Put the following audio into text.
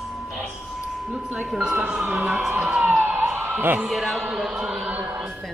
Looks like you're stuck with your nuts. You can get out without turning over the fence.